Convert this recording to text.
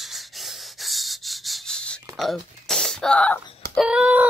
Uh-oh. Oh.